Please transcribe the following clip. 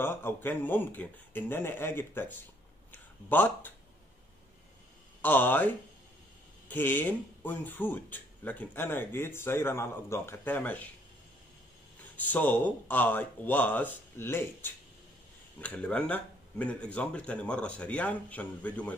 أو كان ممكن ان أنا اجي بتاكسي. But I came on foot، لكن أنا جيت سيرا على الاقدام، خدتها ماشي. So I was late. نخلي بالنا من ال example تاني مرة سريعا عشان الفيديو ما.